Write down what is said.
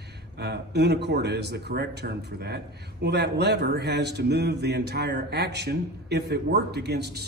Una corda is the correct term for that. Well, that lever has to move the entire action if it worked against